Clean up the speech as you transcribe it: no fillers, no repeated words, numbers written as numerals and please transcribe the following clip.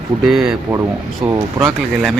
ஃபுட்டே போடுவோம். ஸோ புறாக்களுக்கு எல்லாமே.